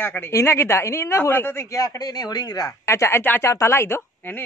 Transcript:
Ina gida, ini huding. Acha, acha, acha, talai do?